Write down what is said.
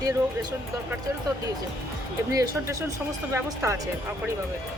রোগ রেশন দরকার ছিল তো দিয়েছে। এমনি রেশন টেশন সমস্ত ব্যবস্থা আছে সরকারিভাবে।